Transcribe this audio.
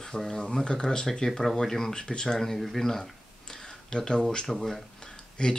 Мы как раз таки проводим специальный вебинар для того, чтобы эти